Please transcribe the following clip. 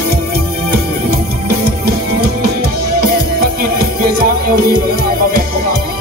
ถ้ากินเบียร์ช้างเอลดีหรือเอามาแบ่งของเรา